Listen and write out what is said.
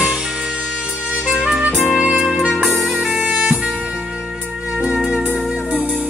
(no speech)